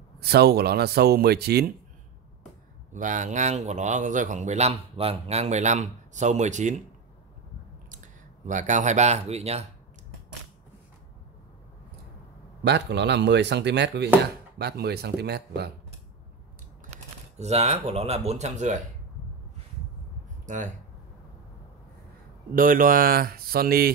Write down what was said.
Sâu của nó là sâu 19 và ngang của nó rơi khoảng 15. Vâng, ngang 15, sâu 19 và cao 23 quý vị nhá. Bát của nó là 10 cm quý vị nhá. Bát 10 cm, vâng. Giá của nó là 450. Đây. Đôi loa Sony.